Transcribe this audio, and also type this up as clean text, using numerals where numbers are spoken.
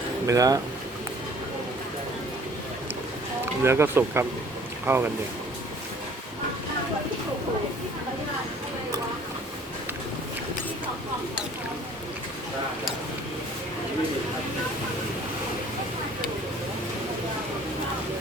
เนื้อก็สุกครับเข้ากันเนี่ย